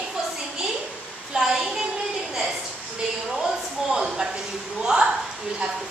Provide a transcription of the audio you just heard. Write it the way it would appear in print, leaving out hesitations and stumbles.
For singing, flying and building nest. Today you're all small, but when you grow up, you will have to